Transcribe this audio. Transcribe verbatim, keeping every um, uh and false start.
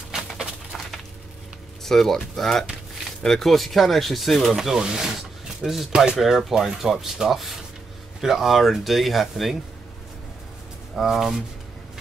So like that. And of course you can't actually see what I'm doing. This is this is paper aeroplane type stuff. Bit of R and D happening. Um,